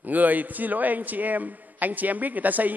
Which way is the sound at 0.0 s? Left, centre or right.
Right.